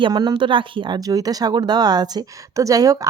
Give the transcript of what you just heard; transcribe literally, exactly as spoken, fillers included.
আমার নাম তো রাখি, আর জয়িতা সাগর দেওয়া আছে। তো যাই হোক।